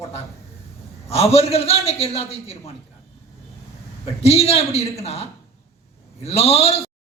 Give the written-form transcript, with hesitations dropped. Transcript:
போட்டாங்க. அவர்கள் தான் இன்னைக்கு எல்லாத்தையும் தீர்மானிக்கிறாங்க. இப்ப டீ தான் இப்படி இருக்குன்னா எல்லாரும்.